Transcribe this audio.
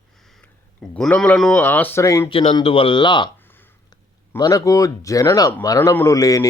గుణములను ఆశ్రయించినందువల్ల మనకు జనన మరణములు లేని.